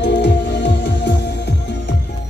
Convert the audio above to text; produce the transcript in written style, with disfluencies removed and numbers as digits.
(no speech)